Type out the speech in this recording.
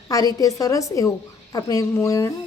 આ રીતે સરસ એવું આપણે મોયણ.